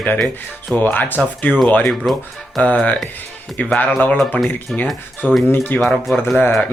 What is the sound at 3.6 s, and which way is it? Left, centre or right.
Speech, left.